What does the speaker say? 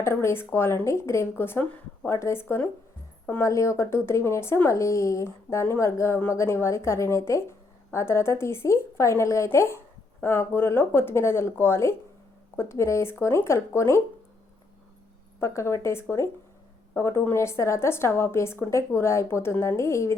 Water కూడా వేసుకోవాలండి gravy కోసం. వాటర్ వేసుకొని మళ్ళీ ఒక 2-3 మినిట్స్ మళ్ళీ దాన్ని మగ్గనివ్వాలి కర్రీని అయితే. ఆ తర్వాత తీసి ఫైనల్గా అయితే కూరలో కొత్తిమీర చల్లుకోవాలి. కొత్తిమీర వేసుకొని కలుపుకొని పక్కకు పెట్టేసుకొని ఒక 2 మినిట్స్ తర్వాత స్టవ్ ఆఫ్ చేసుకుంటే కూర అయిపోతుందండి. ఈ.